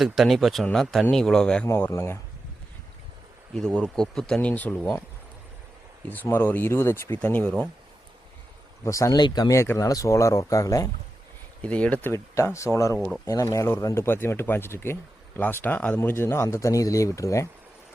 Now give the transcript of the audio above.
இதுக்கு தண்ணி பாய்ச்சணுன்னா தண்ணி இவ்வளோ வேகமாக வரணுங்க. இது ஒரு கொப்பு தண்ணின்னு சொல்லுவோம். இது சுமார் ஒரு 20 HP தண்ணி வரும். இப்போ சன்லைட் கம்மியாக இருக்கிறதுனால சோலார் ஒர்க் ஆகலை. இதை எடுத்து விட்டால் சோலார் ஓடும். ஏன்னா மேலே ஒரு 2 பாத்தி மட்டும் பாய்ச்சிட்டு லாஸ்ட்டாக அது முடிஞ்சதுன்னா அந்த தண்ணி இதுலேயே விட்டுருவேன்.